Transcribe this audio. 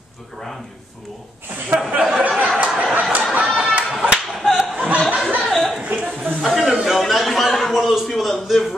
Look around you, fool. I couldn't have known that. You might have been one of those people that live